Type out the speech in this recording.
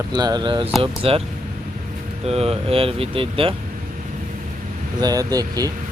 আপনার ঝোপঝাড়, তো এর ভিতর দিয়ে যাইয়া দেখি।